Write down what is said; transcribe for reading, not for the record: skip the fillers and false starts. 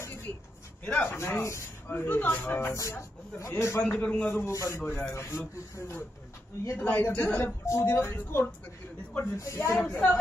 मेरा नहीं, ये बंद करूंगा तो वो बंद हो जाएगा, ब्लूटूथ से वो। तो ये तो 20 इसको। यार उसका।